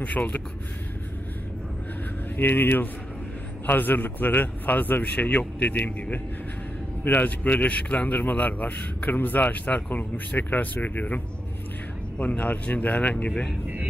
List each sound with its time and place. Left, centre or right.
0.0 s speech: left
2.3 s speech: left
5.0 s a man's voice: left